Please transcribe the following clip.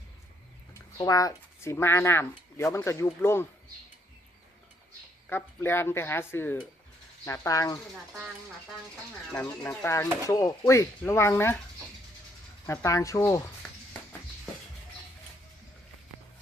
เพราะว่าสิมาน้ำเดี๋ยวมันก็ยุบลง กับแลนไปหาซื้อหน้าต่าง หน้าต่างหน้าต่างตั้งหนา หน้าต่างโชว์อุ้ย ระวังนะ หน้าต่างโชว์